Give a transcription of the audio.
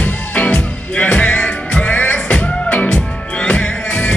You had class. You had.